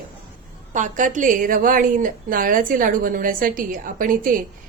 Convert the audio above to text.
पाकातले रवा आणि नारळाचे लाडू बनवण्यासाठी आपण इथे